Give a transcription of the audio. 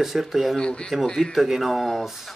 ¿Cierto? Ya hemos visto que nos